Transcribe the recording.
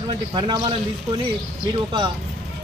పరిణామాలను తీసుకొని మీరు ఒక